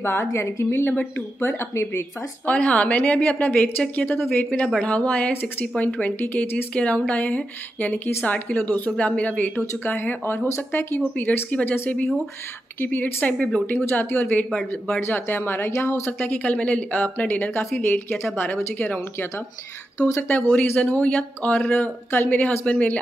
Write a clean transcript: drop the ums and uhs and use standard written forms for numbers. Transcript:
बाद यानी कि मील नंबर 2 पर अपने ब्रेकफास्ट। और हाँ, मैंने अभी अपना वेट चेक किया था तो वेट मेरा बढ़ा हुआ आया है, 60.20 kgs के अराउंड आए हैं, यानी कि 60 किलो 200 ग्राम मेरा वेट हो चुका है। और हो सकता है कि वो पीरियड्स की वजह से भी हो, कि पीरियड्स टाइम पे ब्लोटिंग हो जाती है और वेट बढ़ जाता है हमारा, या हो सकता है कि कल मैंने अपना डिनर काफ़ी लेट किया था, 12 बजे के अराउंड किया था, तो हो सकता है वो रीज़न हो, या और कल मेरे हस्बैंड मेरे लिए